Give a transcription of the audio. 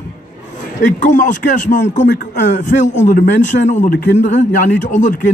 Ik kom als kerstman veel onder de mensen en onder de kinderen. Ja, niet onder de kinderen.